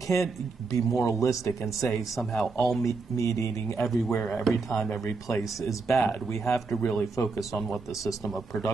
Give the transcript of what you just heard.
Can't be moralistic and say somehow all meat eating everywhere, every time, every place is bad. We have to really focus on what the system of production.